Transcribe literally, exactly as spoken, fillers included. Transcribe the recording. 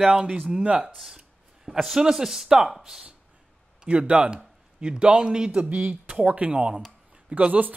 Down these nuts. As soon as it stops, you're done. You don't need to be torquing on them because those